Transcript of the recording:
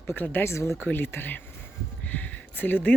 Викладач з великої літери. Це людина.